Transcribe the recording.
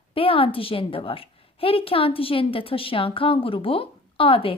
B antijeni de var. Her iki antijeni de taşıyan kan grubu AB.